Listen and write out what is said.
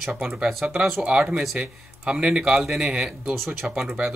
रुपये। 1708 में से हमने निकाल देने हैं 256 रुपये। तो।